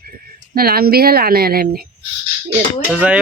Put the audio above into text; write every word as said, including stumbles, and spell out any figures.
নাহলে আমি বিহালে আনে এমনি। তো যাই।